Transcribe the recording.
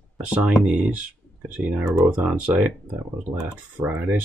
Assignees, because he and I were both on site. That was last Friday.